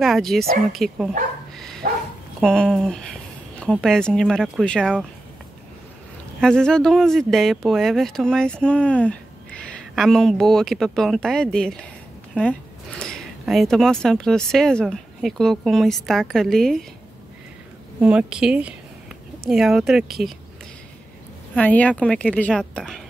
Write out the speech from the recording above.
Empolgadíssimo aqui com o pezinho de maracujá, ó. Às vezes eu dou umas ideias pro Everton, mas não, a mão boa aqui pra plantar é dele, né? Aí eu tô mostrando pra vocês, ó. E colocou uma estaca ali, uma aqui e a outra aqui. Aí, ó, como é que ele já tá.